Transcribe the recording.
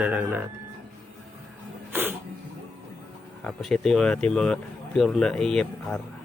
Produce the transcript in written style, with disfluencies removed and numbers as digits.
Na lang natin. Tapos ito yung ating mga pure na AFR.